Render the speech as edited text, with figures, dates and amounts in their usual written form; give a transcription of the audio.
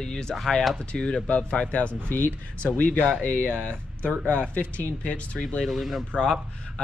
Used at high altitude above 5,000 feet. So we've got a 15 pitch 3-blade aluminum prop.